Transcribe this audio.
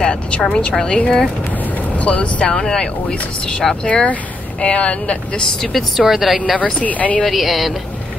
That the Charming Charlie here closed down, and I always used to shop there. And this stupid store that I never see anybody in.